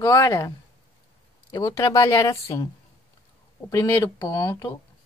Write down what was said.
Agora, eu vou trabalhar assim. O primeiro ponto.